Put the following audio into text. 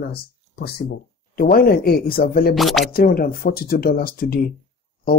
Possible. The Y9A is available at $342 today or